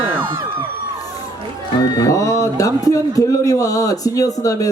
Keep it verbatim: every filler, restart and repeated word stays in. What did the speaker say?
아, 남태현 갤러리와 지니어스남의.